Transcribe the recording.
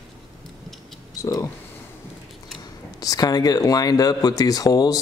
So just kind of get it lined up with these holes.